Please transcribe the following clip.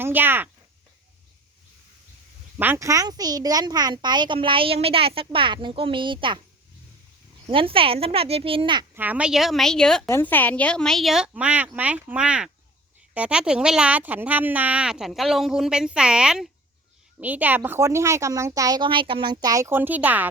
งยาก บางครั้ง4 เดือนผ่านไปกำไรยังไม่ได้สักบาทหนึ่งก็มีจ้ะ เงินแสนสำหรับยายพินน่ะ ถามว่าเยอะไหมเยอะ เงินแสนเยอะไหมเยอะมากไหมมาก แต่ถ้าถึงเวลาฉันทำนา ฉันก็ลงทุนเป็นแสน มีแต่คนที่ให้กำลังใจก็ให้กำลังใจคนที่ด่า